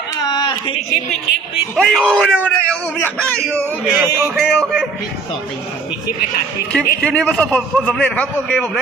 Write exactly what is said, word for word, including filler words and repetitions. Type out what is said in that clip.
ปิดคลิปปิดคลิปปิด เฮ้ยโอ้เดี๋ยวเดี๋ยวผมอยากได้อยู่โอเคโอเคโอเค ต่อตี ปิดคลิปไอ้สัตว์ปิด คลิปคลิปนี้ประสบผลผลสำเร็จครับโอเคผมได้